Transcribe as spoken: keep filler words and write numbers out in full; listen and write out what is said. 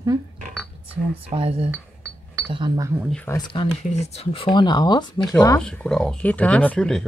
Beziehungsweise daran machen. Und ich weiß gar nicht, wie sieht es von vorne aus, Micha? Ja, sieht gut aus. Geht das? Natürlich.